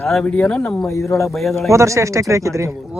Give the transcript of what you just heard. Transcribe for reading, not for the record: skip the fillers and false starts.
ಆ ವಿಡಿಯೋನ ನಮ್ಮ ಇದ್ರೊಳಗೆ ಬಯೋದೊಳಗೆ. ಹೋದ ವರ್ಷ ಎಷ್ಟು ಎಕರೆ ಹಾಕಿದ್ರಿ?